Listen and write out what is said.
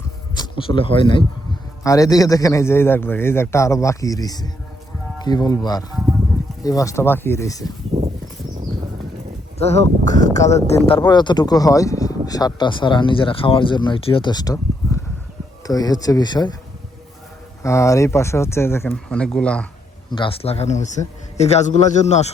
আসলে হয় নাই। আর এদিকে দেখেন এই যে এই দাগটা আরো বাকি রয়েছে, কি বলবো আর, এই বাসটা বাকি রয়েছে। যাই হোক, কাজের দিন, তারপর এতটুকু হয়, সারটা সারা নিজেরা খাওয়ার জন্য এটি যথেষ্ট। তো এই হচ্ছে বিষয়। আর এই পাশে হচ্ছে দেখেন অনেকগুলা গাছ লাগানো হয়েছে। এই গাছগুলোর জন্য।